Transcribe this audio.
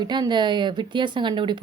அந்த வித்தியாசம் கண்டுபிடிப்போம்.